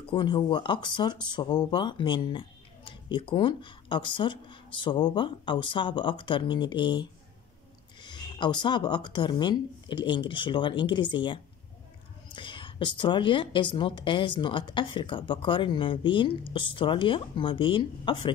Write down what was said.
بيكون هو أكثر صعوبة من، بيكون أكثر صعوبة أو صعب أكتر من الإيه؟ أو صعب أكتر من ال English، اللغة الإنجليزية. Australia is not as نقط Africa. بقارن ما بين أستراليا وما بين أفريقيا.